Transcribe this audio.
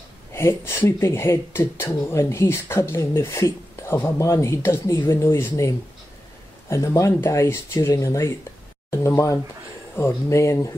Sleeping head to toe, and he's cuddling the feet of a man he doesn't even know his name. And the man dies during the night, and the man or men.